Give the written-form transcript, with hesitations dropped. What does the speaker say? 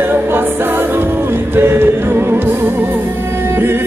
Passado inteiro. E